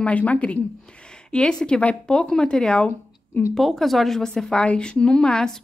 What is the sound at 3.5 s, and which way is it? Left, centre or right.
A woman's voice, centre.